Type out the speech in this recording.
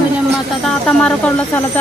പിന്നെ താത്തമാരൊക്കെ ഉള്ള സ്ഥലത്ത്.